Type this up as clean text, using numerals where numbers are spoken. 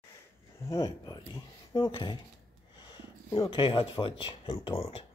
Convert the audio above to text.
All right, buddy. You're okay. You're okay, Hot Fudge. And don't.